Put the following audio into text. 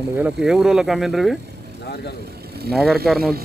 2,000కు. ఏ ఊరోళ్ళకి అమ్మిండ్రు ఇవి? నాగర్ కర్నూలు.